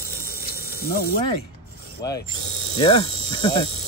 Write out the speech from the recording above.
No way. Way. Yeah. Way.